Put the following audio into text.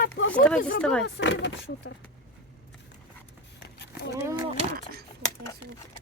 Діставай, діставай. Собі вебшутер.